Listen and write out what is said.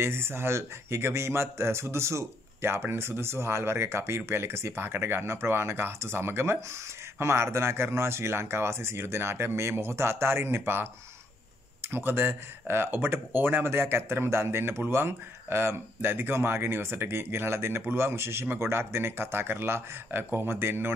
දේසි සහල් හිගවීමත් සුදුසු යාපනයේ සුදුසු හාල් වර්ගයක් අපි රුපියල් 105කට ගන්නවා ප්‍රවාහන ගාස්තු සමගම. මම ආරාධනා කරනවා ශ්‍රී ලංකා වාසී සියලු දෙනාට මේ මොහොත අතාරින්න එපා. මොකද ඔබට ඕනෑම දෙයක් ඇත්තටම දන් දෙන්න පුළුවන්. දැදිගම මාගේ නිවසට ගෙනලා දෙන්න පුළුවන්. විශේෂයෙන්ම ගොඩාක් දෙනෙක් කතා කරලා කොහොමද දෙන්න.